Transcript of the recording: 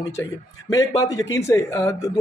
होनी चाहिए। मैं एक बात यकीन से।